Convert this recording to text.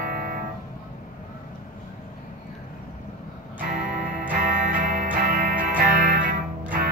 (no speech)